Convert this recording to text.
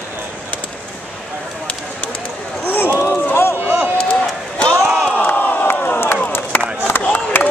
Nice.